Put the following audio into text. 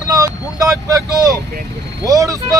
ಗುಂಡಾಕ್ಬೇಕು, ಓಡಿಸ್ಬೇಕು.